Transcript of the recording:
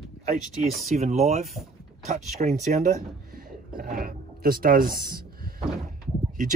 HDS7 Live touchscreen sounder. This does your